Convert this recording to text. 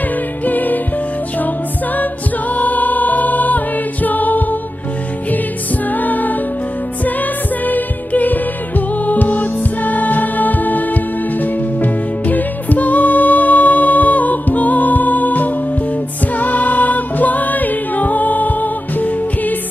潔，重新再造，獻上這聖潔活祭，傾覆我，拆毀我，揭。